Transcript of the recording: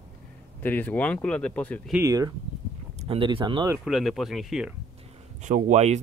There is one coolant deposit here, and there is another coolant deposit here. So why is